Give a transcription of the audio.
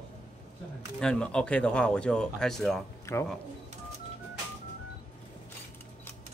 那你们 OK 的话，我就开始了。好。